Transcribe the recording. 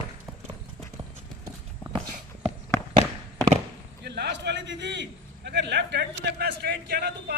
ये लास्ट वाली दीदी, अगर लेफ्ट हैंड तूने अपना स्ट्रेट किया ना तो।